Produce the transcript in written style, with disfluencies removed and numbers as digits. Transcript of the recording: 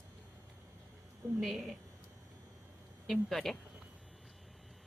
พรุ่งนี้ยังเกิดเด็ก